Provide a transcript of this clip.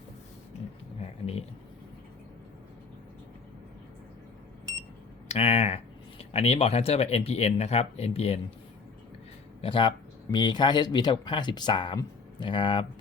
อันนี้บอร์ดทรานซิสเตอร์แบบ NPN นะครับ NPN นะครับ มีค่า HV เท่ากับ53 นะครับ